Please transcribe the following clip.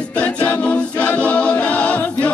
Esta chamusca adoración.